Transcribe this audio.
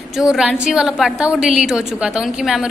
जो रांची वाला पार्ट था वो डिलीट हो चुका था, उनकी मेमोरी।